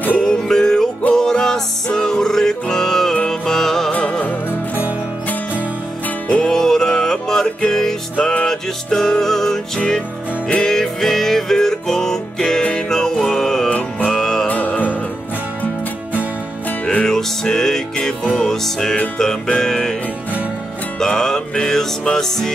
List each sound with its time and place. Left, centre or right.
0.2 s music: centre
3.9 s music: left
6.2 s music: centre
13.7 s music: left
14.1 s music: centre
16.8 s music: centre
21.2 s music: centre